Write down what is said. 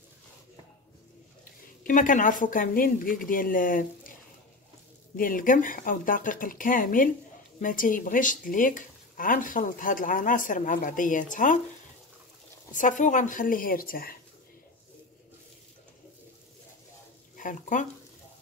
كما كنعرفوا كاملين الدقيق ديال القمح او الدقيق الكامل ما تيبغيش دليك. غنخلط هاد العناصر مع بعضياتها صافي وغنخليه يرتاح بحال هكا.